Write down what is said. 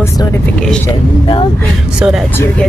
Notification bell so that you get